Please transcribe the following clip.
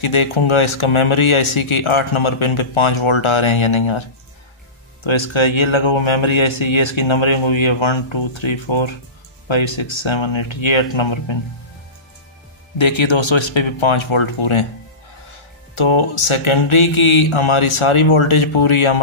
देखूंगा इसका memory IC की 8 नंबर पिन पे 5 वोल्ट आ रहे हैं या नहीं आ रहे। तो इसका ये लगा हुआ मेमोरी आईसी, ये इसकी नंबरिंग हुई है 1 2 3 4 5 6 7 8, ये 8 नंबर पिन। देखिए दोस्तों इस पर भी 5 वोल्ट पूरे हैं। तो सेकेंडरी की हमारी सारी वोल्टेज पूरी है।